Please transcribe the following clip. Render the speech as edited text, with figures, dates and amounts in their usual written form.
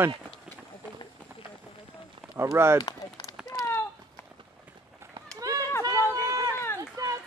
All right. Go. Come on, Logan, come on.